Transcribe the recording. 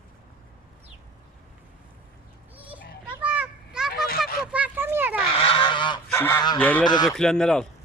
Baba, daha fazla kopartamıyorum. Şu yerlere dökülenleri al.